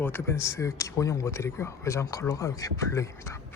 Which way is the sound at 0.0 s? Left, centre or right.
Centre.